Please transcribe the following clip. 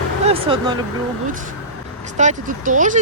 Я все одно люблю Убуд. Кстати, тут тоже.